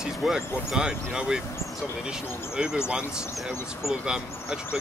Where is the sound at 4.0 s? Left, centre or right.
Centre.